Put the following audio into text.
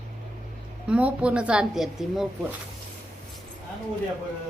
मोपूनच आणतात ती मोपून. आणि उद्या परत.